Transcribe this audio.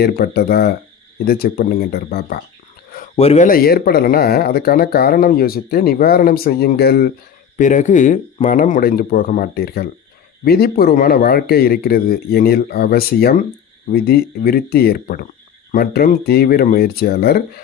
ஏற்பட்டதா? இதை செக் பண்ணுங்கன்றார் பாப்பா. ஒருவேளை ஏற்படலைன்னா அதுக்கான காரணம் யோசித்து நிவாரணம் செய்யுங்கள். பிறகு மனம் உடைந்து போக மாட்டீர்கள். விதிபூர்வமான வாழ்க்கை இருக்கிறது எனில் அவசியம் விருத்தி ஏற்படும். மற்றும் தீவிர முயற்சியாளர்.